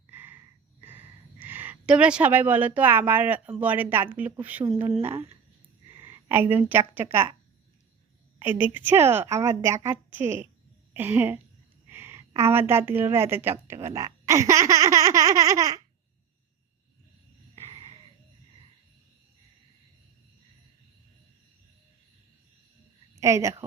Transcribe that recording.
তোমরা সবাই বলো তো আমার বরের দাঁতগুলো খুব সুন্দর না? একদম চকচকা। এই দেখছো, আমার দেখাচ্ছে। আমার দাঁতগুলো না এত চকচকা না। এই দেখো।